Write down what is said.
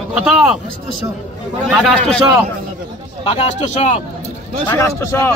কত? বাঘা 800, বাঘা 800, বাঘা 800।